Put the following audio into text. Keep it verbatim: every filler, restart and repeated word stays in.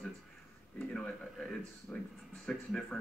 It's, you know, it's like six different.